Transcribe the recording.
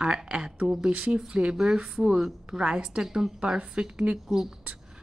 আর এত বেশি ফ্লেভারফুল, রাইসটা একদম পারফেক্টলি কুকড।